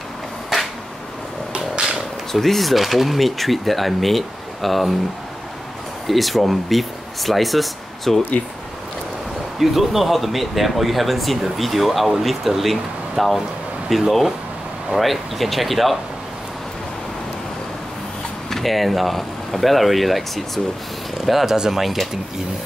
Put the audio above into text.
So this is the homemade treat that I made. It is from beef slices. So if you don't know how to make them or you haven't seen the video, I will leave the link down below. Alright, you can check it out. And Bella really likes it, so Bella doesn't mind getting in.